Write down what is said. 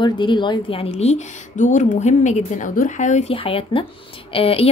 Daily life، يعني ليه دور مهم جدا أو دور حيوي في حياتنا. إيه.